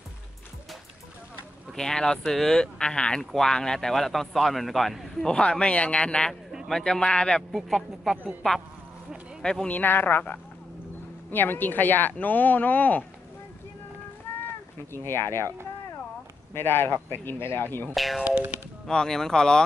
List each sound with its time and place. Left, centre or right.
1.8 s speech: centre
9.8 s speech: left
14.9 s speech: left
16.5 s speech: left
17.9 s speech: centre
18.2 s music: centre
18.9 s speech: centre